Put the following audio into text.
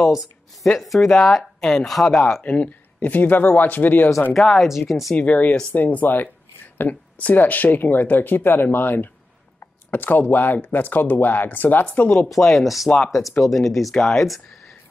Fit through that and hub out. And if you've ever watched videos on guides, you can see various things like, and see that shaking right there, keep that in mind. That's called wag, that's called the wag. So that's the little play and the slop that's built into these guides.